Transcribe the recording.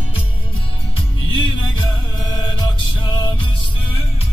Yine gel akşamüstü.